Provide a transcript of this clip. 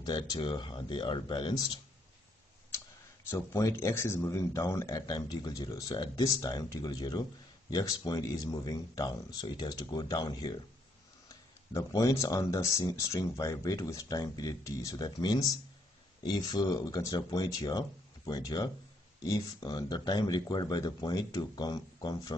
That they are balanced. So point X is moving down at time t equal 0. So at this time t equal 0, X point is moving down. So it has to go down here. The points on the string vibrate with time period t. So that means if we consider point here, if the time required by the point to come from